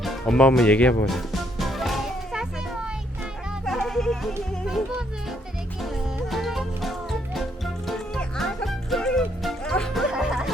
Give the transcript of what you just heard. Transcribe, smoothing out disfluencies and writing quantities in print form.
엄마 오면 얘기해보자. 写真も一回どうぞ。ポーズってできる？